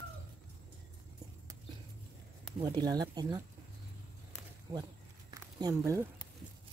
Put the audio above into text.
Buat dilalap enak, buat nyambel.